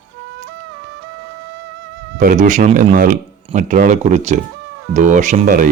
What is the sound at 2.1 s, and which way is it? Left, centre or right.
Speech, right.